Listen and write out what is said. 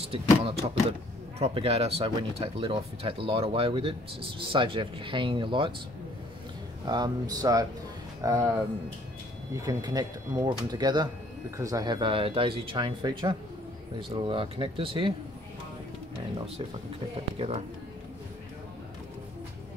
Stick them on the top of the propagator, so when you take the lid off, you take the light away with it. It saves you hanging your lights. You can connect more of them together because they have a daisy chain feature, these little connectors here, and I'll see if I can connect that together.